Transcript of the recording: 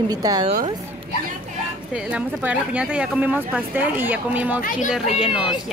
Invitados. Le vamos a pagar la piñata, ya comimos pastel y ya comimos chiles rellenos.